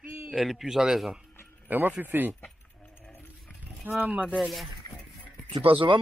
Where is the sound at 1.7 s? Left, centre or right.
Right.